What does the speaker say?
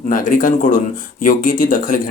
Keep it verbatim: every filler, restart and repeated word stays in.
नागरिकांकडून योग्य ती दखल घेण्यात.